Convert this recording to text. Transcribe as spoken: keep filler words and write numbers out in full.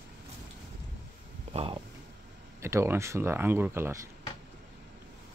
Wow, এটা অনেক সুন্দর আঙ্গুর কালার।